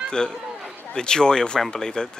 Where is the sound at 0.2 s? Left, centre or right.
Centre.